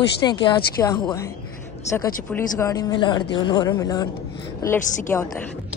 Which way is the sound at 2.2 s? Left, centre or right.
Centre.